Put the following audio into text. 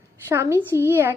Swamiji.